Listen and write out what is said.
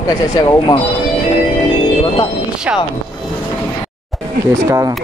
Makan siap-siap kat rumah. Kalau tak, pisang. Okay, sekarang.